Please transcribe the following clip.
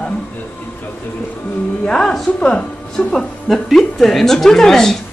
Ja, super, super. Na bitte, ein Naturtalent.